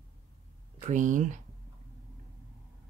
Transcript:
Green.